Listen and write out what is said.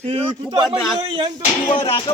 กูบ่ด่า กูบ่ด่า